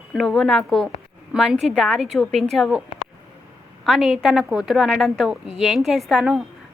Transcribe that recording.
నువ్వు నాకు మంచి దారి చూపించావు అని తన కూతురు అనడంతో, ఏం చేస్తాను?